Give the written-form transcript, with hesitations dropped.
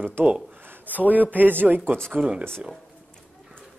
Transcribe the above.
ると、そういうページを1個作るんですよ。